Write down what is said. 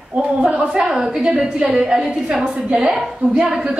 On va le refaire, que diable allait-il faire dans cette galère? Donc bien avec le